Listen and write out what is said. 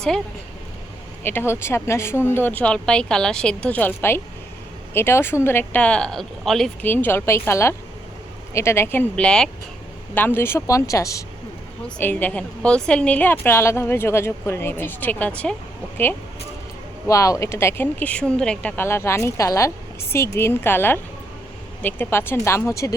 এটা হচ্ছে আপনার সুন্দর জলপাই কালার, সেদ্ধ জলপাই। এটাও সুন্দর একটা অলিভ গ্রিন জলপাই কালার। এটা দেখেন ব্ল্যাক, দাম 250। এই দেখেন, হোলসেল নিলে আপনারা আলাদাভাবে যোগাযোগ করে নেবেন, ঠিক আছে? ওকে, ওয়াও, এটা দেখেন কি সুন্দর একটা কালার, রানী colour, sea green colour দেখতে পাচ্ছেন। দাম হচ্ছে।